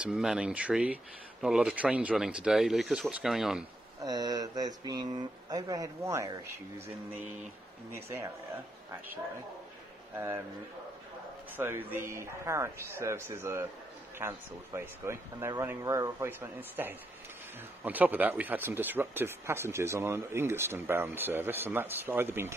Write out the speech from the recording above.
To Manningtree. Not a lot of trains running today, Lucas. What's going on? There's been overhead wire issues in this area, actually. So the Harwich services are cancelled, basically, and they're running rail replacement instead. On top of that, we've had some disruptive passengers on an Ingatestone-bound service, and that's either been